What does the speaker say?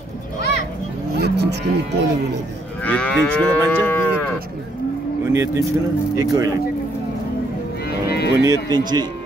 7-kuni 2 oylik bo'ladi. 7-kuni qancha? 17-kuni. 17-kuni 2 oylik. 17.